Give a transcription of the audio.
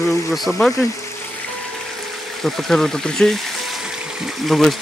За собакой. Сейчас покажу этот ручей. Другой.